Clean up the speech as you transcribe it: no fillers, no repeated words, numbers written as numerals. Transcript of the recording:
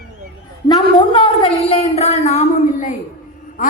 நம் முன்னோர்கள் இல்லை என்றால் நாமும் இல்லை.